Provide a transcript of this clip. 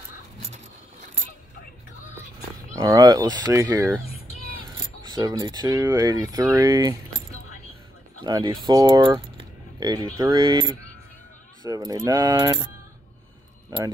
All right, let's see here. 72, 83, 94, 83, 79, 90.